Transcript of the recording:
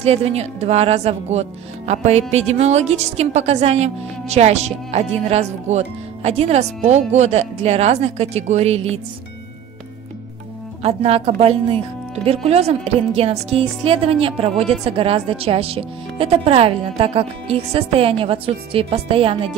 Исследованию два раза в год, а по эпидемиологическим показаниям чаще, один раз в год, один раз в полгода для разных категорий лиц. Однако больных туберкулезом рентгеновские исследования проводятся гораздо чаще. Это правильно, так как их состояние в отсутствии постоянной